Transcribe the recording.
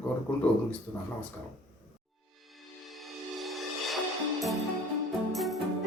కోరుకుంటూ ముగిస్తున్నాను. నమస్కారం.